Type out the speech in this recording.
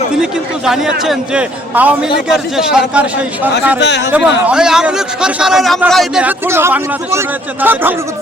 তিনি কিন্তু জানিয়েছেন যে আওয়ামী লীগের যে সরকার, সেই সরকার এবং আওয়ামী লীগ সরকারের আমরা এই দেশের থেকে এখনো বাংলাদেশে রয়েছে তাদেরকে।